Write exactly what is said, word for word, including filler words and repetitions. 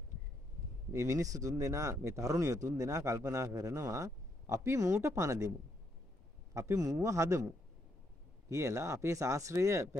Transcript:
මේ මිනිස්සු තුන්දෙනා, මේ තරුණයෝ තුන්දෙනා කල්පනා කරනවා අපි මූට පණ දෙමු. අපි මූව හදමු කියලා අපේ ශාස්ත්‍රීය.